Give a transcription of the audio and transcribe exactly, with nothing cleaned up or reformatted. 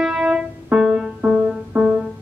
(no speech)